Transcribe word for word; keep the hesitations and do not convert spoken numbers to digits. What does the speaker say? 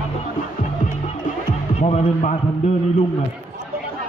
พอไปเป็นบาร์เทนเดอร์นี่รุ่งเลย